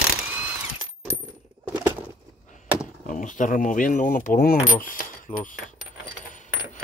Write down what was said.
Vamos a estar removiendo uno por uno los.